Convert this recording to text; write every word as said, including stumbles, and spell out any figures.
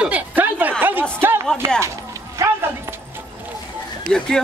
चल जल्दी चल हो गया, चल जल्दी। ये के।